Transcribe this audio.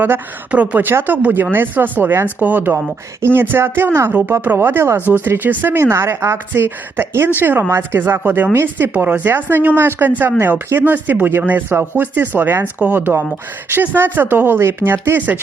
Про початок будівництва Слов'янського дому. Ініціативна група проводила зустрічі, семінари, акції та інші громадські заходи в місті по роз'ясненню мешканцям необхідності будівництва в Хусті Слов'янського дому. 16 липня.